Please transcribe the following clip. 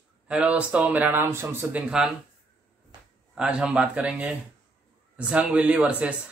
Hello दोस्तों, मेरा नाम शमसुद्दीन खान। आज हम बात करेंगे झंग विली वर्सेस।